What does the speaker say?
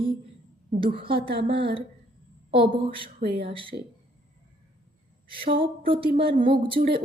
দুহাত আমার অবশ হয়ে আসে। সব প্রতিমার মুখ জুড়ে।